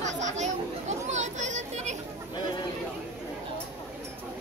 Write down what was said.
Saya.